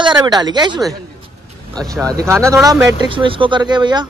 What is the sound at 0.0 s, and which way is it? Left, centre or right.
Speech, centre.